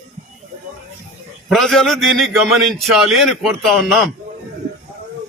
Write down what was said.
ప్రజలు దీన్ని గమనించాలి అని కోరుతా ఉన్నాం.